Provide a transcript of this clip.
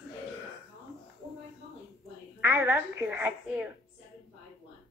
I love to hug you.